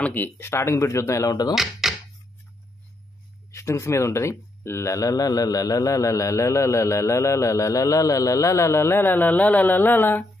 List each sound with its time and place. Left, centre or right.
0.1 s speech: left
1.5 s speech: centre
3.5 s speech: left
9.2 s speech: left